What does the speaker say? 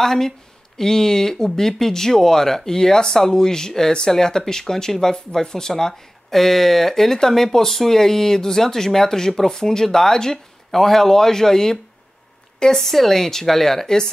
E o bip de hora. E essa luz, esse alerta piscante, ele vai funcionar. Ele também possui aí 200 metros de profundidade. É um relógio aí excelente, galera.